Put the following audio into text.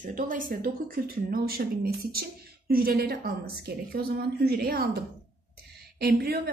Dolayısıyla doku kültürünün oluşabilmesi için hücreleri alması gerekiyor. O zaman hücreyi aldım. Embriyo ve